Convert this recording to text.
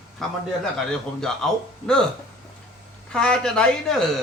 ถ้ามันเดือดแล้วก็เดี๋ยวผมจะเอาเน่อ ถ้าจะใดเน่อ